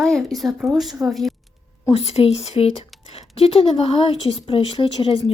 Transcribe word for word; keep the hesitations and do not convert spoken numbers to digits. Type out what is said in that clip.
І запрошував їх у свій світ. Діти, не вагаючись, пройшли через нього.